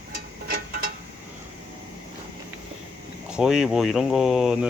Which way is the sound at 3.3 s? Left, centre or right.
Centre.